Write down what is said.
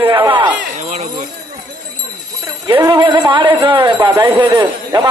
எதிர்க்கு வந்து மாடே தயவு செய்து.